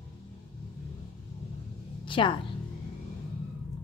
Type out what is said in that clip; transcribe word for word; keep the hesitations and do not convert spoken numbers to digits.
चार।